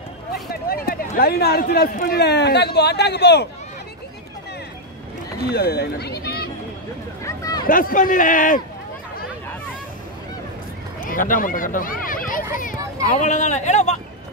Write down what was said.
Line அடிச்சு rush பண்ணுல. Attack போ, attack போ. ரஷ் பண்ணுல. கரெக்டா பண்ற, கரெக்டா. அவ்வளவுதானே. ஏடா வா.